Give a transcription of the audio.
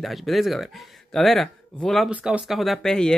Beleza, galera? Galera, vou lá buscar os carros da PRF.